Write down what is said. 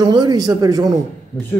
Journeau, lui, il s'appelle Journeau. Monsieur.